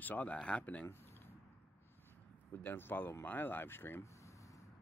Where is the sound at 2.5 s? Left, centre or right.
Left.